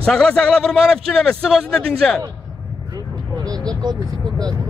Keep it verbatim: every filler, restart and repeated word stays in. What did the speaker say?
Saxla, saxla, vurmağına fikir vermə. Sıx özünü də dincəl.